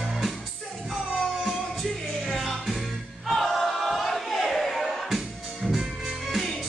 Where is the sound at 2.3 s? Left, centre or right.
Centre.